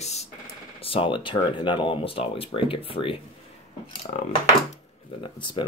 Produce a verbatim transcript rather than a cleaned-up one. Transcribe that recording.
Solid turn, and that'll almost always break it free. Um, then that would spin.